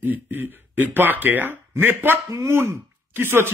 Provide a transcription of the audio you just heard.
pakè a, nenpòt moun ki soti.